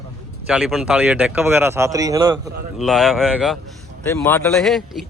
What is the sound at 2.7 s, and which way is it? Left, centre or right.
Speech, centre.